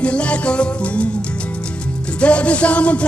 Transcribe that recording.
Me like a fool, 'cause there'll be someone.